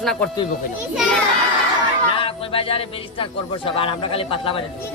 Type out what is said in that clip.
না করতে হইব কেন? না কইবা যারে ব্যারিস্টার করবো সব, আর আমরা খালি পাতলা মারি দেবো।